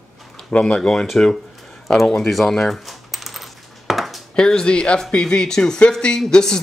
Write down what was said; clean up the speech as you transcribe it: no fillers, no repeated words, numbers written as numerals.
But I'm not going to. I don't want these on there. Here's the FPV 250. This is